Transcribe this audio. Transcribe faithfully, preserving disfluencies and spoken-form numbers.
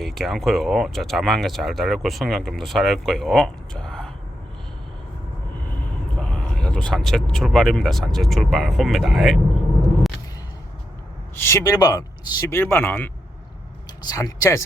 있게 않고요. 자, 자망에 잘 달렸고 성장점도 살아있고요. 자, 자, 이것도 산채 출발입니다. 산채 출발 호입니다. 십일 번, 십일 번은 산채.